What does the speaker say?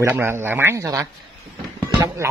15 là máy hay sao ta?